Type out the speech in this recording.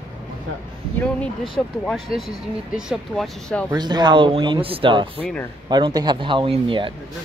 You don't need dish soap to wash dishes. You need dish soap to wash yourself. Where's the Halloween stuff? No, I'm looking for a cleaner. Why don't they have the Halloween yet?